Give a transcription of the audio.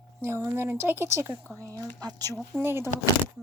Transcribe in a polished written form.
네, 오늘은 짧게 찍을 거예요. 맞추고 끝내도록 하겠습니다.